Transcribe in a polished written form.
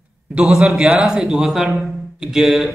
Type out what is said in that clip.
2011 से 2000।